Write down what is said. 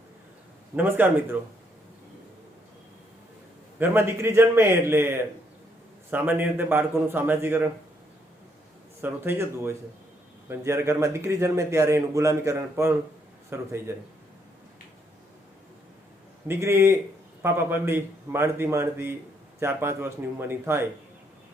નમસ્કાર મિત્રો, ઘરમાં દીકરી જન્મે એટલે સામાન્ય રીતે બાળકોનું સામાજિકરણ શરૂ થઈ જતું હોય છે, પણ જ્યારે ઘરમાં દીકરી જન્મે ત્યારે એનું ગુલામીકરણ પણ શરૂ થઈ જાય. દીકરી પાપા પગલી માંડતી માંડતી 4-5 વર્ષની ઉંમરની થાય.